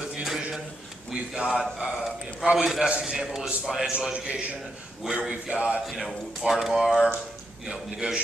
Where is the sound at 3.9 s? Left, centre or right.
Right.